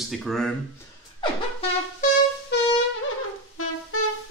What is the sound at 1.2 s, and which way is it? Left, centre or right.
Wind instrument, left.